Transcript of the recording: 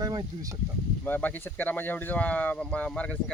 काय माहिती देऊ शकता? बाकी शेतकऱ्यांना माझ्या एवढी मार्गदर्शन.